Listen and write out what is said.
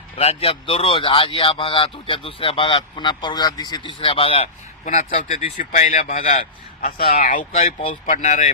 राज्यात दररोज आज या भागात, उद्या दुसऱ्या भागात, पुन्हा परवा दिवशी तिसऱ्या भागात, पुन्हा चौथ्या दिवशी पहिल्या भागात असा अवकाळी पाऊस पडणार आहे.